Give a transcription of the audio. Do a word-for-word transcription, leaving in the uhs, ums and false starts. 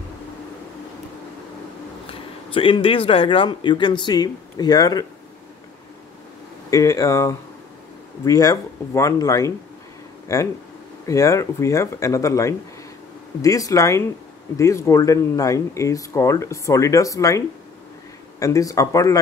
So in this diagram you can see here uh, we have one line and here we have another line. This line, this golden line is called solidus line, and this upper line.